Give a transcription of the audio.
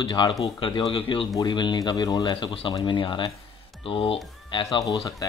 झाड़ फूक कर दिया हो, क्योंकि उस बूढ़ी भीलनी का भी रोल ऐसा कुछ समझ में नहीं आ रहा है, तो ऐसा हो सकता है।